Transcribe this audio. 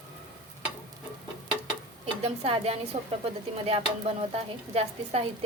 एकदम साध्या आणि सोप्या पद्धतीमध्ये आपण बनवत आहे. जास्ती साहित्य.